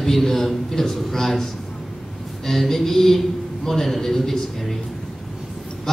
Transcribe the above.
Been a bit of surprise and maybe more than a little bit scary.